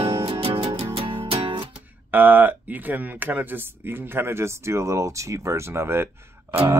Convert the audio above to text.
You can kind of just do a little cheat version of it.